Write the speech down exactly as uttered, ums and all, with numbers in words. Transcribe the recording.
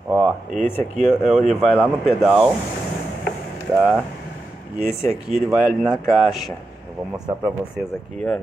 Ó, esse aqui ele vai lá no pedal, tá? E esse aqui ele vai ali na caixa. Eu vou mostrar pra vocês aqui, ó.